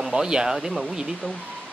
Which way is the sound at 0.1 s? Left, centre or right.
Centre.